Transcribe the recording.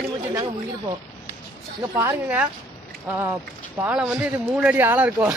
நாங்கள் முங்கிருப்போம். இங்கே பாருங்கங்க, பாலம் வந்து இது 3 அடி ஆழம் இருக்கும்.